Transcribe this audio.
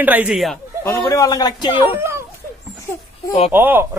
Try ചെയ്യാ. ഒന്നുകൂടി വെള്ളം കളക്ട് ചെയ്യൂ. ഓ.